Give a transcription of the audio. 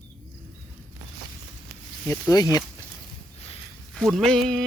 เห็ดเอ้ยเห็ด พู้นแม่